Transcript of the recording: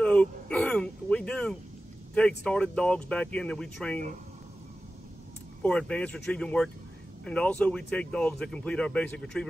So we do take started dogs back in that we train for advanced retrieving work, and also we take dogs that complete our basic retrieving.